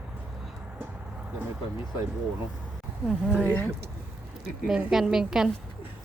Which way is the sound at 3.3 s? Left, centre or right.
Left.